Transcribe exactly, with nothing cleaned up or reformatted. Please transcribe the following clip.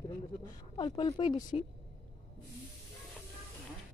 অল্প অল্পই দিছি।